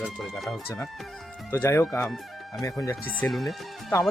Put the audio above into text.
করে কাটা হচ্ছে না। তো যাই হোক, আমি এখন যাচ্ছি সেলুনে। তো আমাদের।